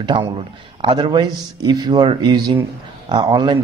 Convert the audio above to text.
Download. Otherwise, if you are using online.